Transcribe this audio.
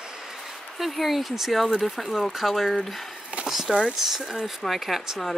And here you can see all the different little colored starts, if my cat's not